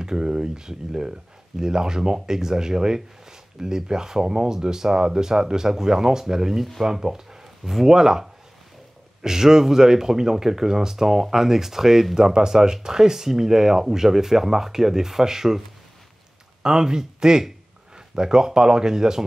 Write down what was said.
Qu'il est largement exagéré les performances de sa gouvernance, mais à la limite, peu importe. Voilà. Je vous avais promis dans quelques instants un extrait d'un passage très similaire où j'avais fait remarquer à des fâcheux invités, d'accord, par l'organisation.